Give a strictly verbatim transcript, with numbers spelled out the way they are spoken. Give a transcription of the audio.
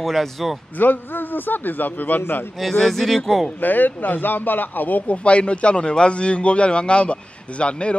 Zo. Zo- zo- zo saati zaffe bannange. Ezo eziriko. Naye nazambala ab'oku Final Channel ne bazingobya ne baŋŋamba zanero.